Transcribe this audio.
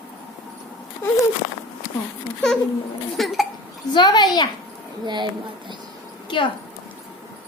જો ભાઈ અહીંયા. જય માતાજી. કયો.